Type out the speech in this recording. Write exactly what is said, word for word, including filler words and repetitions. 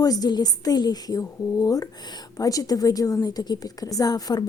Розділі стилі фігур, бачите, виділений такий підкр... зафарбований.